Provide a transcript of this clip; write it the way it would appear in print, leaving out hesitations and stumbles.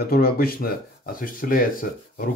Которая обычно осуществляется.